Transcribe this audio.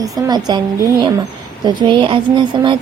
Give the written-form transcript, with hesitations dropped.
સમાચારની દુનિયામાં. તો જોઈએ આજના સમાચાર.